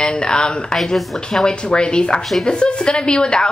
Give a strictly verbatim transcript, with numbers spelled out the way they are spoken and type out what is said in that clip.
And um, I just can't wait to wear these. Actually, this was gonna be what the